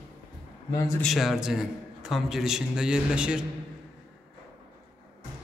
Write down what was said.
Mənzil şəhərcinin tam girişində yerləşir.